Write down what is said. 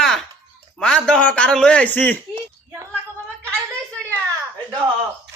মা দহ কারে লই আইছি। ইয়াল্লা গো বাবা, কারে লইছো রিয়া? এই দহ।